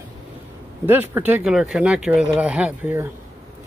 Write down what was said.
This particular connector that I have here